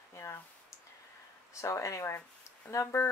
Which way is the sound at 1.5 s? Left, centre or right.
Left.